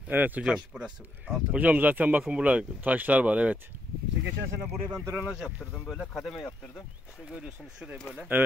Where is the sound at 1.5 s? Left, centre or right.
Right.